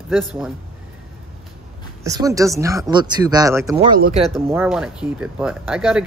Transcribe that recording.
This one does not look too bad. Like, the more I look at it, the more I want to keep it. But I got to